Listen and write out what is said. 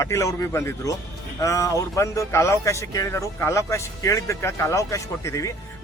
ಪಾಟೀಲ್ ಅವ್ರು ಭೀ ಬಂದಿದ್ರು. ಅವ್ರು ಬಂದು ಕಾಲಾವಕಾಶ ಕೇಳಿದರು. ಕಾಲಾವಕಾಶ ಕೇಳಿದ್ದಕ್ಕೆ ಕಾಲಾವಕಾಶ ಕೊಟ್ಟಿದ್ದೀವಿ.